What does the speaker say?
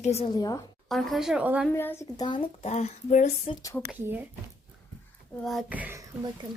Göz alıyor. Arkadaşlar, olan birazcık dağınık da burası çok iyi. Bak, bakın.